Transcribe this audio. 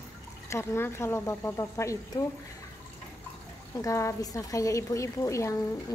Karena kalau bapak-bapak itu nggak bisa kayak ibu-ibu yang